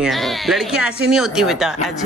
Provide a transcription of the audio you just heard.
है। लड़कियां ऐसी नहीं होती बेटा, ऐसी।